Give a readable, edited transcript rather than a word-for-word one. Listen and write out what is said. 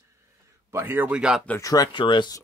But here we got the treacherous